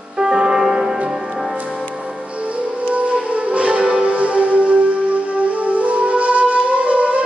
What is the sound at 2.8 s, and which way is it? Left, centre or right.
Music, right.